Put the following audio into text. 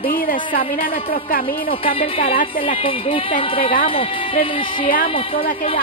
Vida, examina nuestros caminos, cambia el carácter, la conducta, entregamos, renunciamos toda aquella